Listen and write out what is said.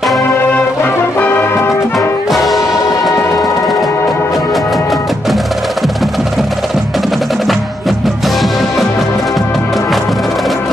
(no speech)